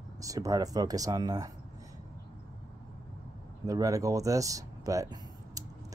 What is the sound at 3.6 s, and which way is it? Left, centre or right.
Speech, centre.